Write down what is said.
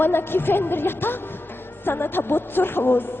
Bana kefendir yatak, sana tabuttur havuz.